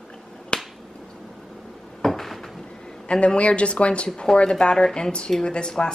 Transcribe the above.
And then we are just going to pour the batter into this glass.